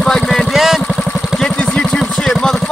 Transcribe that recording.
Bike Man Dan. Get this YouTube shit, motherfucker.